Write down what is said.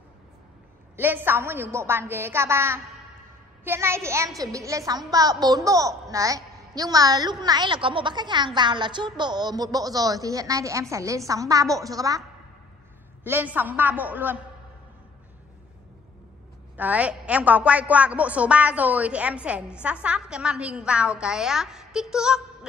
Lên sóng ở những bộ bàn ghế K3. Hiện nay thì em chuẩn bị lên sóng 4 bộ đấy. Nhưng mà lúc nãy là có một bác khách hàng vào là chốt một bộ rồi, thì hiện nay thì em sẽ lên sóng 3 bộ cho các bác. Lên sóng 3 bộ luôn. Đấy, em có quay qua cái bộ số 3 rồi thì em sẽ sát sát cái màn hình vào cái kích thước.